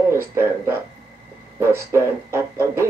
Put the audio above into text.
Only stand up, but stand up again.